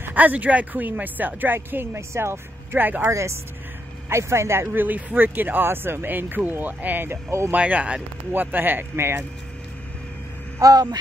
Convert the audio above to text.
As a drag queen myself, drag king myself, drag artist, I find that really freaking awesome and cool. And oh my God, what the heck, man.